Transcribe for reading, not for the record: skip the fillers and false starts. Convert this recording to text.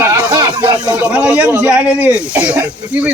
मला MC आलेली.